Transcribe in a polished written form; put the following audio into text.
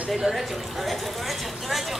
Diretso, diretso, diretso, diretso.